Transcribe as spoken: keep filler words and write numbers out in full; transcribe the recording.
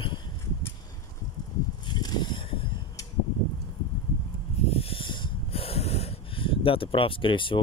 Да, ты прав, скорее всего.